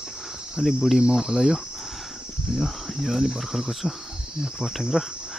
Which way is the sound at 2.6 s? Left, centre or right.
Centre.